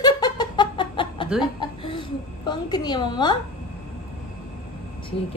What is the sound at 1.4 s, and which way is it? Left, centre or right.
A woman's voice, centre.